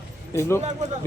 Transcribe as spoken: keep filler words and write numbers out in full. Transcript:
এগুলো।